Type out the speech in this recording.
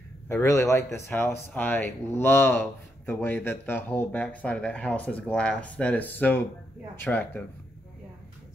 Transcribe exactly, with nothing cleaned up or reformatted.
I really like this house. I love the way that the whole backside of that house is glass. That is so Yeah. attractive. Yeah.